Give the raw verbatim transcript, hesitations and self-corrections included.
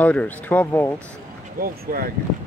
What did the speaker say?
Motors, twelve volts. Volkswagen.